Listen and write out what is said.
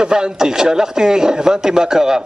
הבנתי, כשהלכתי, הבנתי מה קרה.